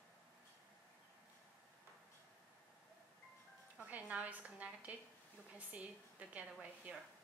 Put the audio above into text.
Okay, now it's connected. You can see the gateway here.